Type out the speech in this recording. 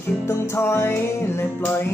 คิดต้องถอยและปล่อย